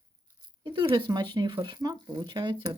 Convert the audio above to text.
І дуже смачний форшмак виходить.